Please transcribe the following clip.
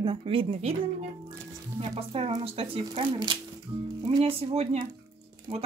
Видно, видно меня. Я поставила на штатив камеру. У меня сегодня вот.